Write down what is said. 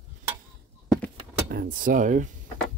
And so